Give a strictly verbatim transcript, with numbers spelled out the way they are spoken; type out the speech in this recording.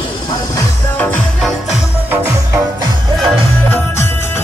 (no speech)